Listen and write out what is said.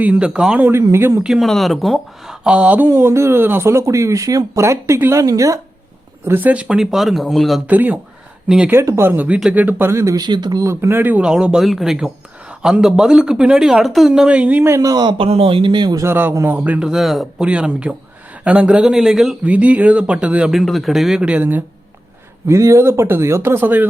இந்த காணொளி மிக முக்கியமானதாக இருக்கும். அதுவும் வந்து நான் சொல்லக்கூடிய விஷயம் ப்ராக்டிக்கலாக நீங்கள் ரிசர்ச் பண்ணி பாருங்கள், உங்களுக்கு அது தெரியும். நீங்கள் கேட்டு பாருங்கள், வீட்டில் கேட்டு பாருங்கள். இந்த விஷயத்துக்கு பின்னாடி ஒரு அவ்வளோ பதில் கிடைக்கும். அந்த பதிலுக்கு பின்னாடி அடுத்தது இனிமேல் என்ன பண்ணணும், இனிமேல் உஷாராகணும் அப்படின்றத புரிய ஆரம்பிக்கும். ஏன்னா கிரகநிலைகள் விதி எழுதப்பட்டது அப்படின்றது கிடையவே கிடையாதுங்க. விதி எழுதப்பட்டது எத்தனை சதவீதம்?